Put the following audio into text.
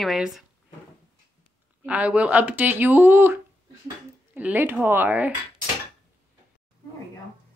Anyways, I will update you later. There we go.